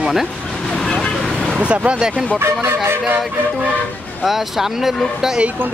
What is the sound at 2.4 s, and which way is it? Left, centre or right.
Speech, right.